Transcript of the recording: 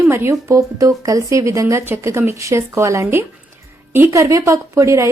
మరియు పోపుతో కలిసే విధంగా చక్కగా మిక్స్ చేసుకోవాలండి. ఈ కరివేపాకు పొడి.